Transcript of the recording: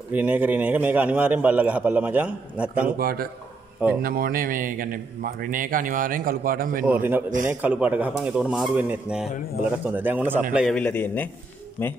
ඍණ එක ඍණ එක මේක අනිවාර්යෙන් බලලා ගහපල්ලා මචං. නැත්තම් කළු පාට වෙන්නම ඕනේ. මේ කියන්නේ ඍණ එක අනිවාර්යෙන් කළු පාටම වෙන්න ඕනේ. ඔව්, ඍණ එක කළු පාට ගහපන්. එතකොට මාරු වෙන්නෙත් නෑ. උඹලටත් හොඳයි. දැන් ඔන්න සප්ලයි ඇවිල්ලා තියෙන්නේ. මේ.